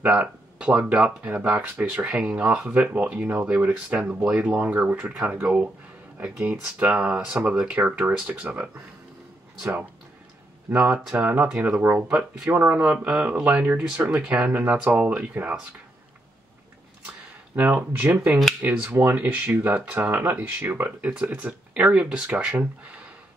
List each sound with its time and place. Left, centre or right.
0.0 s speech: centre
10.7 s speech: centre
17.5 s speech: right
17.9 s speech: right